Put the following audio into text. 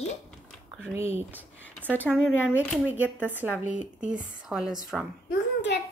Great. So tell me, Riaan, where can we get these haulers from? You can get